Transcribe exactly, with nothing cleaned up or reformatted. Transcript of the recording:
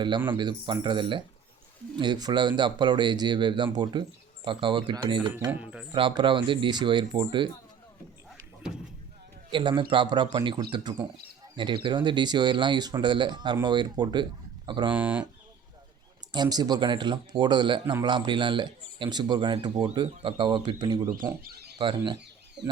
இல்லாமல் நம்ம எதுவும் பண்ணுறதில்ல. இதுக்கு ஃபுல்லாக வந்து அப்போலோடைய ஜிஐ பைப் தான் போட்டு பக்காவாக ஃபிட் பண்ணி இருக்கோம். ப்ராப்பராக வந்து டிசி ஒயர் போட்டு எல்லாமே ப்ராப்பராக பண்ணி கொடுத்துட்ருக்கோம். நிறைய பேர் வந்து டிசி ஒயர்லாம் யூஸ் பண்ணுறதில்ல, நார்மலாக ஒயர் போட்டு அப்புறம் எம்சி ஃபோர் கனெக்டர்லாம் போடுறதில்ல. நம்மளாம் அப்படிலாம் இல்லை, MC four connector போட்டு பக்காவாக ஃபிட் பண்ணி கொடுப்போம். பாருங்கள்.